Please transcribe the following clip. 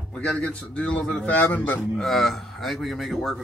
We got to do a little bit of fabbing, but I think we can make it work.